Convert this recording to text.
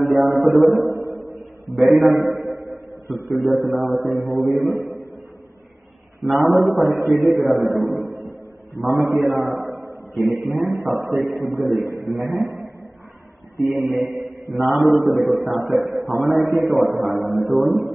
ධ්‍යාන උපදවලා බැරි නම් සුෂ්ක විදර්ශනා වශයෙන් හෝ වේවා නාම රූප පරිච්ඡේදය කරන්නට ඕනේ. මම කියලා කෙනෙක් නැහැ, සත්වයෙක් පුද්ගලයෙක් නැහැ. තියෙන්නේ නාම රූප දෙකොටස පමණයි කියන එක වටහා ගන්නට ඕනේ.